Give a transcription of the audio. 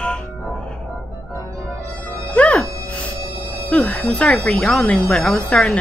Yeah. Ooh, I'm sorry for yawning, but I was starting